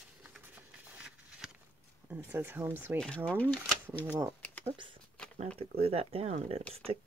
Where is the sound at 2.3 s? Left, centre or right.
Right.